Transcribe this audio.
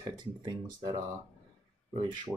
Detecting things that are really short.